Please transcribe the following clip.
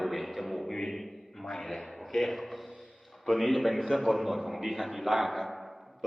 ดูดิจมูกพี่วิทย์ใหม่เลยโอเค ตัวนี้จะเป็นเครื่องโกนหนวดของดีคากิล่าครับ